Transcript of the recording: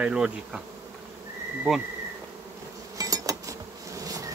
E logica. Bun.